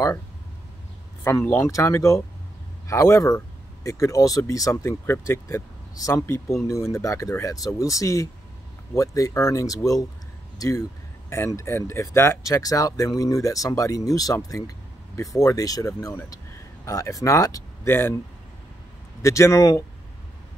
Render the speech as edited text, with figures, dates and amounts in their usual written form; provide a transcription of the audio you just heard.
From long time ago. However, it could also be something cryptic that some people knew in the back of their head. So we'll see what the earnings will do. And if that checks out, then we knew that somebody knew something before they should have known it. If not, then the general